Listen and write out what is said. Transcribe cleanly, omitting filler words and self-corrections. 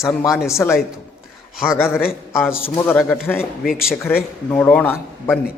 ಸನ್ಮಾನಿಸಲಾಯಿತು. ಹಾಗಾದರೆ ಆ ಸುಮಧುರ ಘಟನೆ ವೀಕ್ಷಕರೇ, ನೋಡೋಣ ಬನ್ನಿ.